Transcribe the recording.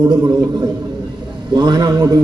Road ബ്ലോക്കായി, വാഹനം അങ്ങോട്ടും.